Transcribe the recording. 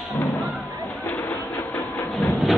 (no speech)